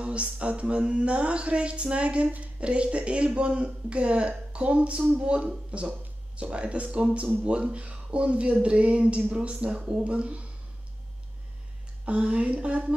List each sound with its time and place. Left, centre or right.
0.0 s speech: right
12.0 s speech: right